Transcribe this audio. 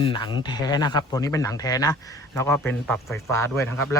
หนังแท้นะครับ ตัวนี้เป็นหนังแท้นะ แล้วก็เป็นปรับไฟฟ้าด้วยนะครับ